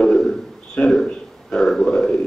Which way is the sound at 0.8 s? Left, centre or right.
Centre.